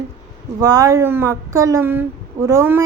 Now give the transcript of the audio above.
வாழும் மக்களும் உரோமையரும்.